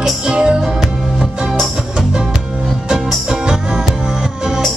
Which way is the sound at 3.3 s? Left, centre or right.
Right.